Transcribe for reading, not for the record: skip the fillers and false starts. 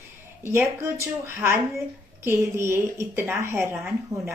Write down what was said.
यक जो हाल के लिए इतना हैरान होना।